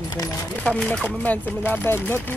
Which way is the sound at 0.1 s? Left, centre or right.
Centre.